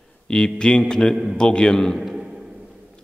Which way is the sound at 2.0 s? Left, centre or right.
Centre.